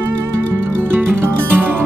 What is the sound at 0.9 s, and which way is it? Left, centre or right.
Music, right.